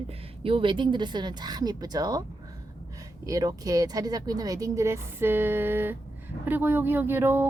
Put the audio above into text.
요 웨딩드레스는 참 이쁘죠? 이렇게 자리 잡고 있는 웨딩드레스. 그리고 여기로.